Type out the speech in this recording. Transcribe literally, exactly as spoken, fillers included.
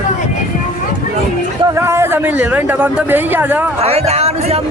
તો ગાઈસ, અમે લેલવાઈ ડબ્બામાં તો બેસી ગયા છો. હવે જવાનું છે.